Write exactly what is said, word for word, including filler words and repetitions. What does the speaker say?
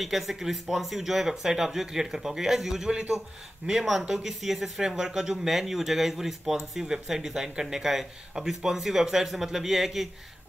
तरीके से रिस्पॉन्सिव जो है वेबसाइट आप जो है क्रिएट कर पाओगे। गाइस यूजुअली तो मैं मानता हूँ कि C S S framework का जो मेन यूज है गाइस वो responsive website design करने का है। अब रिस्पॉन्सिव वेबसाइट से मतलब ये है कि